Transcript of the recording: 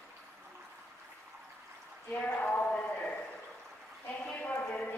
Dear all visitors, thank you for visiting.